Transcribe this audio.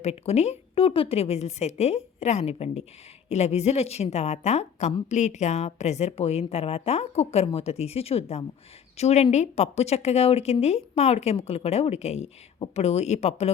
పెట్టుకుని 2 to 3 whistles అయితే రానివ్వండి. ఇలా విజిల్ వచ్చిన తర్వాత కంప్లీట్గా ప్రెషర్ పోయిన తర్వాత కుక్కర్ మూత తీసి చూద్దాము. చూడండి, పప్పు చక్కగా ఉడికింది, మామిడికాయ ముక్కలు కూడా ఉడికాయి. ఇప్పుడు ఈ పప్పులో